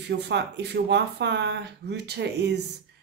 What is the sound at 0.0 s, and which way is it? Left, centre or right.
Speech, right.